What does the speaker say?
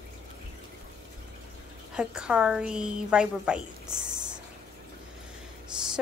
Hikari Vibrobites.